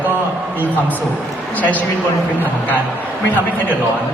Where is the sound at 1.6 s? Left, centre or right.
Left.